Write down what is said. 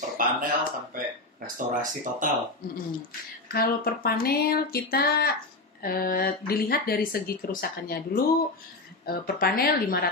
Per panel sampai restorasi total. Kalau per panel kita dilihat dari segi kerusakannya dulu, per panel.